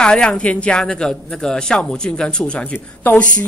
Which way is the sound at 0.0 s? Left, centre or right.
Centre.